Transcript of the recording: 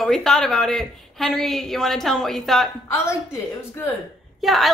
What we thought about it. Henry, you want to tell them what you thought? I liked it. It was good. Yeah, I